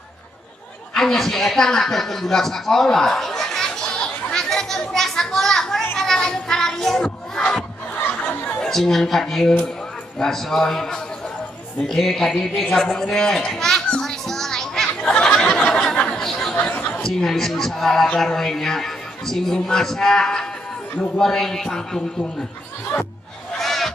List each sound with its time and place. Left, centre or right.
0.9 s a sound: centre
5.9 s child singing: centre
8.0 s chatter: left
8.6 s a man's voice: centre
12.6 s children playing: centre
16.5 s chatter: centre
17.0 s a man's voice: centre
22.9 s speech: centre
23.6 s music: centre